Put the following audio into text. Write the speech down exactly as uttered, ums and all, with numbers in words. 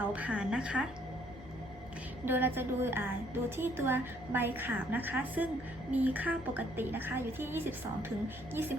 าผลาญนะคะ โดยเราจะดูดูที่ตัว bicarb นะคะ ซึ่งมีค่าปกตินะคะอยู่ที่ ยี่สิบสอง ถึง